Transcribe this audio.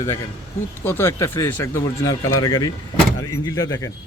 দেখেন খুব কত একটা ফ্রেশ, একদম অরিজিনাল কালারের গাড়ি। আর ইঞ্জিনটা দেখেন।